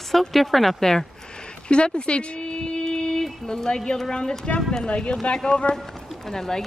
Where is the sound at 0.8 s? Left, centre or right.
Centre.